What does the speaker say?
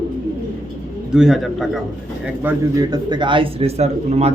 2000 টাকা হলে। একবার যদি এটার থেকে আইস রেসার কোনো।